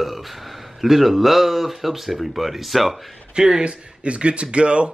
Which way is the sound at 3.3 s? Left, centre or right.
Centre.